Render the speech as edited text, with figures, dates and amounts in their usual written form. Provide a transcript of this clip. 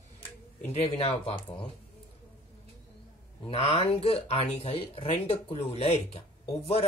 இன்றைய வினாவை பார்ப்போம். 4 அணிகள் 2 குழுவில் இருக்கான். ஒவ்வொரு